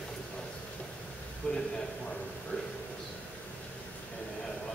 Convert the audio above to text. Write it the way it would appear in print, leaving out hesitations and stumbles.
Results, put it in that form in the first place, and to have